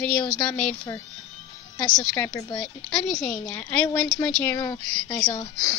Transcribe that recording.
Video was not made for that subscriber, but I'm just saying that. I went to my channel and I saw,